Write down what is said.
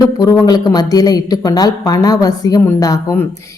புருவங்களுக்கு மத்தியில் இட்டுக்கொண்டால் பண வசியம் உண்டாகும்.